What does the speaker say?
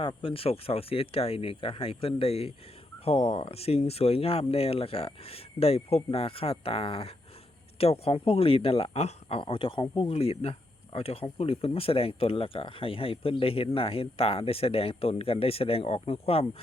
เพิ่นโศกเศร้าเสียใจนี่ก็ให้เพิ่นได้พ้อสิ่งสวยงามแหน่ แล้วก็ได้พบหน้าค่าตาเจ้าของพวงหรีดนั่นล่ะ เอาเจ้าของพวงหรีดนะ เอาเจ้าของพวงหรีดเพิ่นมาแสดงตน แล้วก็ให้เพิ่นได้เห็นหน้าเห็นตา ได้แสดงตนกัน ได้แสดงออกถึงความ